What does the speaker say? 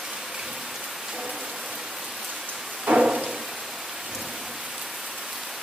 (no speech)